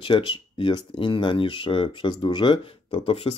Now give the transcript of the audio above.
Ciecz jest inna niż przez duży, to to wszystko.